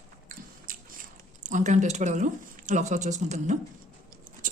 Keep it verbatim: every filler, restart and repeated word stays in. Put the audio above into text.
వంకాయ అంటే ఇష్టపడేవాళ్ళు అలా ఒకసారి చేసుకుని తినండి.